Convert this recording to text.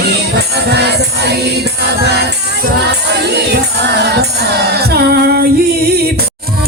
Sai.